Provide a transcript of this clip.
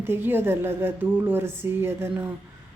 ತೆಗೆಯೋದಲ್ಲ, ಅದರ ಧೂಳು ಒರೆಸಿ ಅದನ್ನು.